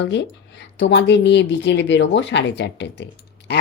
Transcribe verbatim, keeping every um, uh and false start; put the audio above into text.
তোমাদের নিয়ে বিকেলে বেরোবো সাড়ে চারটেতে।